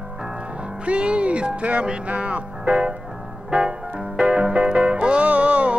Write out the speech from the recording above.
Please tell me now. Oh.